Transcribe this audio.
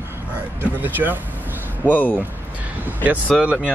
Alright, did we let you out? Whoa. Yes, sir, let me out.